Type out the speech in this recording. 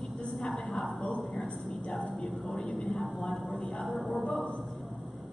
It doesn't have to have both parents to be deaf to be a CODA. You can have one or the other or both.